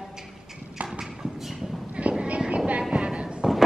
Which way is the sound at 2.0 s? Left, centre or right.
Right.